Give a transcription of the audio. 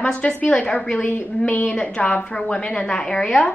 It must just be like a really main job for women in that area.